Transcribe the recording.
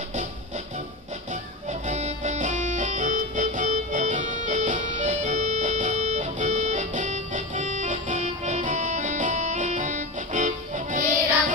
(no speech)